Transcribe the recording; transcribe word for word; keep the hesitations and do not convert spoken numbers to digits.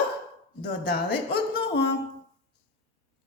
Додали одного.